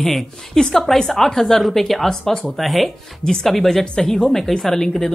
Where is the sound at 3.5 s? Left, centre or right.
Centre.